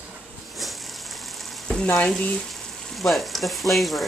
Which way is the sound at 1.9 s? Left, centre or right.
Centre.